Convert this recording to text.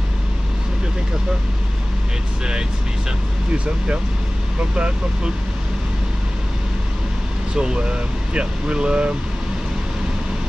What do you think, Kasper? It's decent. Decent, yeah. Not bad, not good. So yeah, we'll.